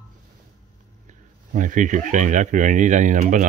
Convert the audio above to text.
Right, future exchange, I could only need any number now.